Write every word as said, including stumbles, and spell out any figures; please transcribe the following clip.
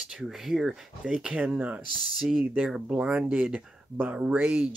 To hear. They cannot see. They're blinded by rage.